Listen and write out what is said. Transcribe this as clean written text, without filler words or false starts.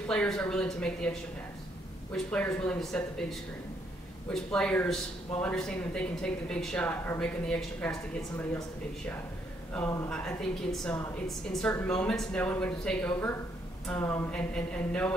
Players are willing to make the extra pass, which player is willing to set the big screen, which players, while understanding that they can take the big shot, are making the extra pass to get somebody else the big shot. I think it's in certain moments knowing when to take over, and knowing.